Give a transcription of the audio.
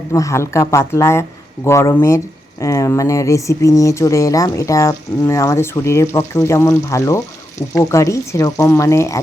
একদম হালকা পাতলা গরমের মানে রেসিপি নিয়ে চলে এলাম। এটা আমাদের শরীরের পক্ষেও যেমন ভালো উপকারী, সেরকম মানে।